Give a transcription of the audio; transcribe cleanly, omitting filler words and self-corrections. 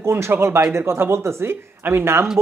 কোন সকল ভাইদের কথা বলতেছি আমি নাম।